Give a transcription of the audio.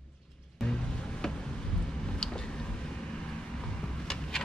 (no speech)